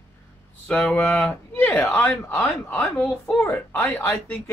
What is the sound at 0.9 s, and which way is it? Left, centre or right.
Speech, centre.